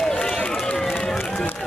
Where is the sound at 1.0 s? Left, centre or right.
Left.